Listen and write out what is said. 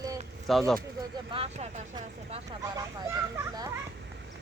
যাও যাও। যে বাসা টাসা আছে, বাসা ভাড়া পায়।